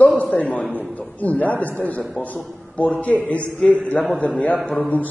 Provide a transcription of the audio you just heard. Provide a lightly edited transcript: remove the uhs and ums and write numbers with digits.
Todo está en movimiento y nada está en reposo. ¿Por qué es que la modernidad produce?